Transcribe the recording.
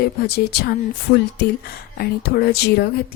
भजे छान फुलतील. आणि थोडं जिरं घेतलं.